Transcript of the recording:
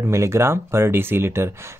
Milligram per deciliter.